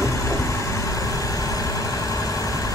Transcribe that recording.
(no speech)